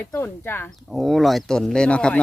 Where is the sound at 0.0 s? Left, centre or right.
Left.